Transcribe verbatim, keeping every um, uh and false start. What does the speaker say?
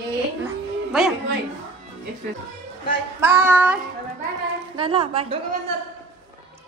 भयो, बाई। ल ल, बाई।